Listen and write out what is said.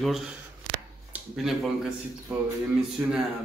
Bine v-am găsit pe emisiunea.